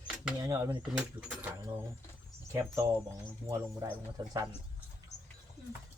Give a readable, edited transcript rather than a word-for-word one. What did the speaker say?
นี่เอายอดมันไปนิบอยู่ขางน้องแคบตอบังงัวลงบ่ได้บังมันสั้นๆ